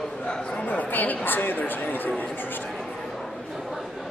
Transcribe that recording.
I don't know. I wouldn't say there's anything interesting.